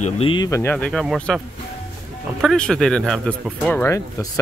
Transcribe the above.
You leave, and yeah, they got more stuff. I'm pretty sure they didn't have this before, right? The